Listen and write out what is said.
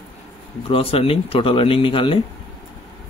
Gross earning, total earning निकाल्ने।